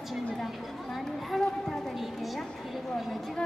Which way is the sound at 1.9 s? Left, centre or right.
Centre.